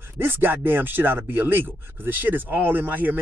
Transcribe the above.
This goddamn shit ought to be illegal, because the shit is all in my hair, man.